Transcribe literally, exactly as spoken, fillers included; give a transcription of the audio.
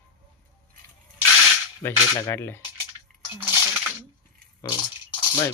બસ એટલા કાઢ લે. હમ. બસ.